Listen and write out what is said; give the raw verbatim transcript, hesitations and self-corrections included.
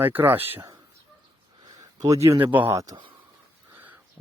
Найкраща. Плодів небагато.